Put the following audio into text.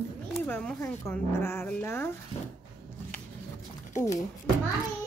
Y vamos a encontrar la U.